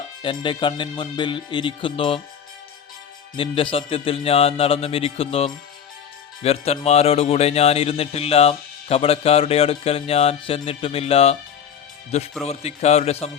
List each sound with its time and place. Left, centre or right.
0.2 s speech: left
3.3 s speech: left